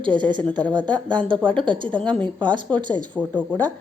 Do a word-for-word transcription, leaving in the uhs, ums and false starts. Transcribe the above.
చేసేసిన తర్వాత దాంతోపాటు ఖచ్చితంగా మీ passport size photo కూడా.